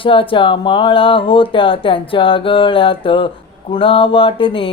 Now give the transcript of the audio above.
च्या माळा होत्या त्यांच्या गळ्यात, कुणा वाटेने.